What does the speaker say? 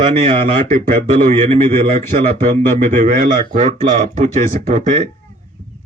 కానీ ఆనాటి పెద్దలు 8,19,000 కోట్ల అప్పు చేసిపోతే.